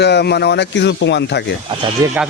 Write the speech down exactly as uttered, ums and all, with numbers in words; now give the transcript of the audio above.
মানে অনেক কিছু প্রমাণ থাকে। আচ্ছা, যে।